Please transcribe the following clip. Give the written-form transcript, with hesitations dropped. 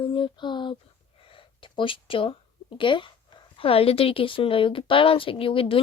바보. 멋있죠? 이게 하나 알려드리겠습니다. 여기 빨간색, 여기 눈.